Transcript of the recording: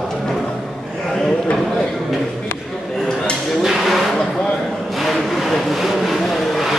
E questo da qua.